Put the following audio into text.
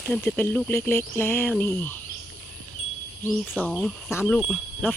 เริ่มจะเป็นลูกเล็กๆแล้วนี่ นี่สองสามลูกแล้ว